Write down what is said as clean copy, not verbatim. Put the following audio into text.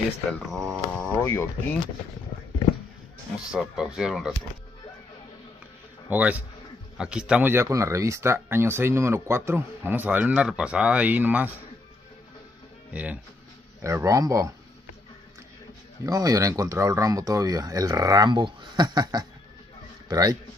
Ahí está el rollo aquí. Vamos a pausar un rato. Oh, guys, aquí estamos ya con la revista año 6, número 4. Vamos a darle una repasada ahí nomás. Miren, el Rambo. Yo no he encontrado el Rambo todavía. El Rambo. Pero ahí.